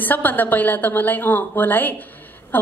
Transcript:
सबभन्दा पहिला त मलाई होला है।